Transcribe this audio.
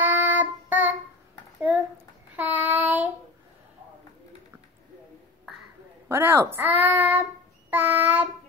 What else?